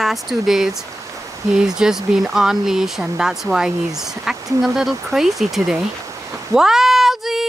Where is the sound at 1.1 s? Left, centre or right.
Right.